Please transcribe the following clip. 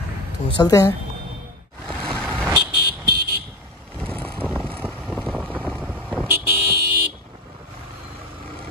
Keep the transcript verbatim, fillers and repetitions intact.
तो चलते हैं।